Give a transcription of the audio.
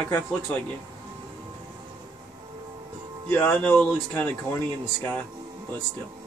Minecraft looks like, yeah. Yeah, I know it looks kind of corny in the sky, but still.